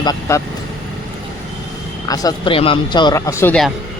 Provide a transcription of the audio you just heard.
बघतात. असंच प्रेम आमच्यावर असू द्या.